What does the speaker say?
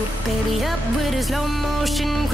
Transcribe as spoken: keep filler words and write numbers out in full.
Baby, up with a slow motion.